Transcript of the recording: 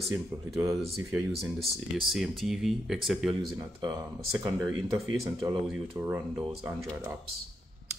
Simple. It was as if you're using your same TV, except you're using a secondary interface, and it allows you to run those Android apps.